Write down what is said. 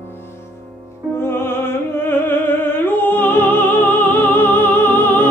Elle est loin.